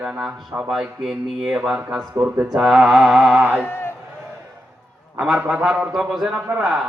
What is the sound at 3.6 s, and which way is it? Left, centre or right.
Speech, left.